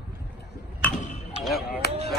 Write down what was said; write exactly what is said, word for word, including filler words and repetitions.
Yep.